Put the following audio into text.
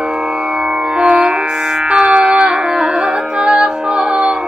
(no speech)